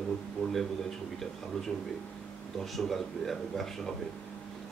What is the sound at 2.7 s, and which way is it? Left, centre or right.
Speech, centre.